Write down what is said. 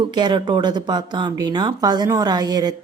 கேரட்டோடது பார்த்தோம் அப்படின்னா 11,000.